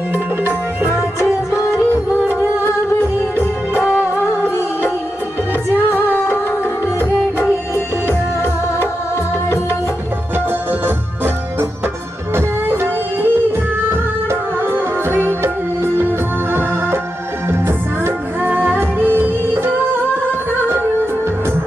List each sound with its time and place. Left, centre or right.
5.9 s music: left
12.4 s music: right
16.5 s music: right